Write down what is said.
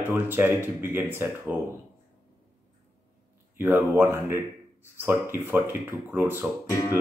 Told charity begins at home. You have 140, 42 crores of people.